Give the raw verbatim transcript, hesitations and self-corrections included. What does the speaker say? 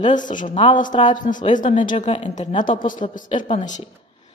Žurnalo straipsnius, vaizdo medžiagą, interneto puslapius ir panašiai.